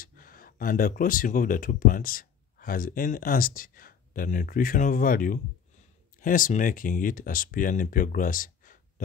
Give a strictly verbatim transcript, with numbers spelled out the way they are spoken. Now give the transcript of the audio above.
And the crossing of the two plants has enhanced the nutritional value, hence making it a superior Napier grass.